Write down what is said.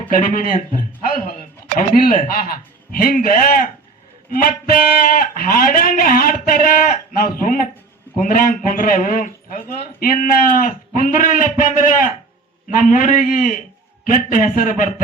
ಕಡಿಮೆನೆ ಅಂತ. ಹೌದು ಹೌದು. ಹೌದಿಲ್ಲ? ಹಾ ಹಾ. ಹಿಂಗ ಮತ್ತ ಹಾಡಂಗ ಹಾಡ್ತಾರ, ನಾವ್ ಸುಮ್ಮ ಕುಂದ್ರಂಗ ಕುಂದ್ರದು. ಹೌದು. ಇನ್ನ ಕುಂದ್ರಿಲ್ಲಪ್ಪ ಅಂದ್ರ ನಮ್ಮ ಊರಿಗೆ ಕೆಟ್ಟ ಹೆಸರು ಬರ್ತ.